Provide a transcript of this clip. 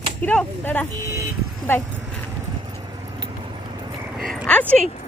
Hero, tata, bye. আসছি।